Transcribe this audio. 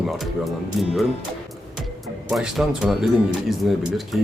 Artık bir anlamda bilmiyorum. Baştan sona dediğim gibi izlenebilir.